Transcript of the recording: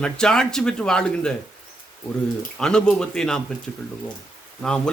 நற்சாட்சி பெற்று வாழுகின்ற ஒரு அனுபவத்தை நாம் பெற்றுக்கொள்ளுவோம். நாம்.